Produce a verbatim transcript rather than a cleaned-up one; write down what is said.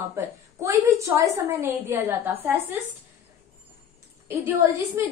पर कोई भी चॉइस हमें नहीं दिया जाता। फैसिस्ट आइडियोलॉजीज में।